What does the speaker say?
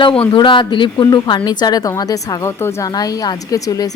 Hello বন্ধুরা, দিলীপ কুণ্ডু ফার্নিচারে তোমাদের স্বাগত জানাই। আজকে চলে।